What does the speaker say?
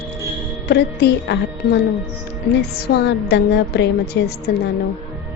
ప్రతి ఆత్మను నిస్వార్థంగా ప్రేమ చేస్తున్నాను.